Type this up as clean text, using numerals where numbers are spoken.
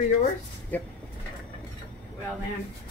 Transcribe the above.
Yours? Yep. Well then.